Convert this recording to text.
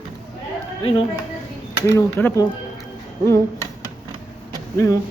Ayun o. Ayun o, sarap o. Ayun o. Ayun o.